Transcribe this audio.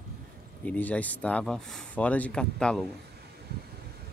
Ele já estava fora de catálogo.